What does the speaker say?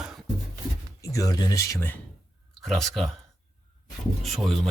Gördüyünüz kimi kraska soyulma.